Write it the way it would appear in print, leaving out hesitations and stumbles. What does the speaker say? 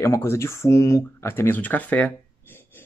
É uma coisa de fumo, até mesmo de café.